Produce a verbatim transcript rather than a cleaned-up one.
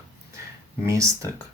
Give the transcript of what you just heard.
Містик.